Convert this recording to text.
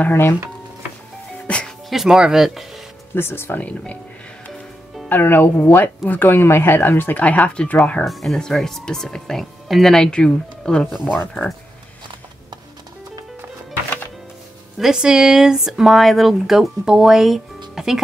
Her name. Here's more of it. This is funny to me. I don't know what was going in my head. I'm just like, I have to draw her in this very specific thing. And then I drew a little bit more of her. This is my little goat boy. I think